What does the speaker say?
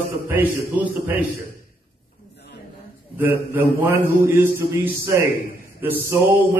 The patient. Who's the patient? The one who is to be saved. The soul.